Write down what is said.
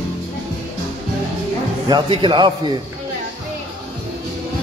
يعطيك العافية.